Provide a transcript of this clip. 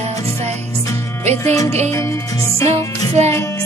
Face, breathing in snowflakes.